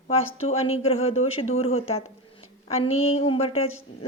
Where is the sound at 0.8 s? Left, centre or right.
Left.